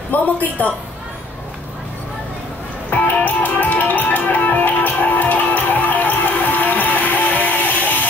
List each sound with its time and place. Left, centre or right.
0.1 s a woman's voice: left
3.2 s music: left